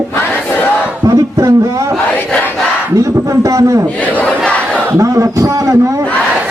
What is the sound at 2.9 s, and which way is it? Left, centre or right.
Speech, right.